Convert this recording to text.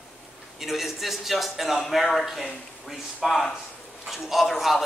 You know, is this just an American response to other holidays?